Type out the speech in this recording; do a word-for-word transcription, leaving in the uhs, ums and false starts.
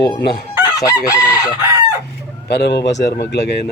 Na sabi kasi ng isa, paano mo ba sir maglagay?